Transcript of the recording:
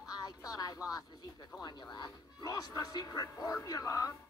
I thought I lost the secret formula. Lost the secret formula?